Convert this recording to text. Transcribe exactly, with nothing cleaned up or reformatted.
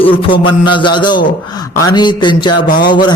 उर्फ मन्ना जाधव आणि त्यांच्या भावावर.